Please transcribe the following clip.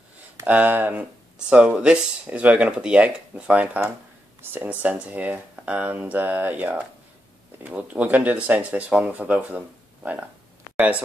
So this is where we're going to put the egg in the frying pan, just in the centre here, and yeah, we're going to do the same to this one for both of them right now. Okay, so